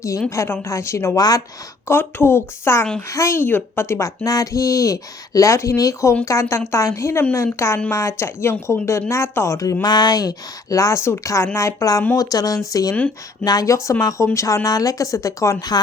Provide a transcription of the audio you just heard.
หญิงแพทองธารชินวัตรก็ถูกสั่งให้หยุดปฏิบัติหน้าที่ แล้วทีนี้โครงการต่างๆที่ดำเนินการมาจะยังคงเดินหน้าต่อหรือไม่ ล่าสุดค่ะนายปราโมทเจริญศิลป์นายกสมาคมชาวนาและเกษตรกรไทย